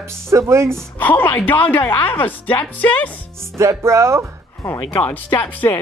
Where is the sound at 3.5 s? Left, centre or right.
Centre.